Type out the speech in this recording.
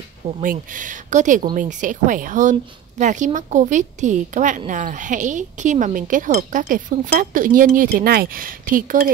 Của mình, cơ thể của mình sẽ khỏe hơn. Và khi mắc Covid thì các bạn hãy khi mà mình kết hợp các cái phương pháp tự nhiên như thế này thì cơ thể.